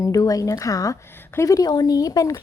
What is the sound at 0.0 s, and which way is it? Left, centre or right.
Speech, left.